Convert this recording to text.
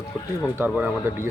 করতে এবং তারপরে আমাদের।